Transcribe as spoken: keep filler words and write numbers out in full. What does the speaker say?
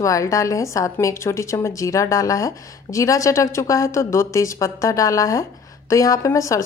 Oil डाले हैं, साथ में एक छोटी चम्मच जीरा डाला है। जीरा चटक चुका है तो दो तेज पत्ता डाला है। तो यहाँ पे मैं सरसों।